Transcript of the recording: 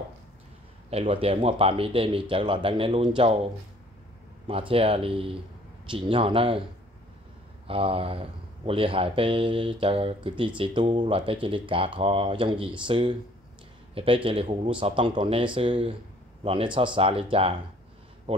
Es luag tias muaj pas me dej me cawv los deev neb lub ncauj mas thiaj li tsim nyog na. Ua li hais peb cov kwv tij txiv tub los peb cia li kav qhov yooj yim xwb, es peb cia li hu lub xov tooj rau neb xwb los neb txhob xav li cas. Ua